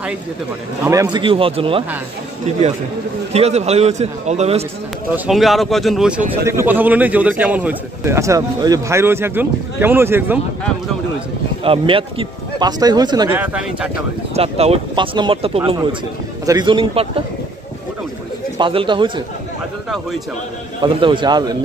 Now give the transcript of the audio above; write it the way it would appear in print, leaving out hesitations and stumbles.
যেতে পারে, মানে এমসিকিউ হওয়ার জন্য না? হ্যাঁ। ঠিকই আছে, ঠিক আছে, ভালোই হয়েছে, all the best. সঙ্গে আরো কয়েকজন রয়েছে, ওদের সাথে একটু কথা বলে নেই যে ওদের কেমন হয়েছে। আচ্ছা, ওই যে ভাই রয়েছে একজন, কেমন হয়েছে এক্সাম? হ্যাঁ, মোটামুটি হয়েছে। ম্যাথ কি পাঁচটাই হয়েছে নাকি? ম্যাথ আমি চারটা হয়েছে। চারটা, ওই 5 নাম্বারটা প্রবলেম হয়েছে। আচ্ছা, রিজনিং পার্টটা মোটামুটি হয়েছে। পাজলটা হয়েছে? পাজলটা হয়েছে আমার। পাজলটা হয়েছে। আর